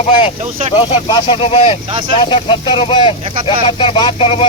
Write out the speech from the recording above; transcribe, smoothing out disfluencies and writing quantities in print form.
रुपये, 64, 64, 65 रुपये, 66, 66, 70 रुपये, 71, 71, 72 रुपये.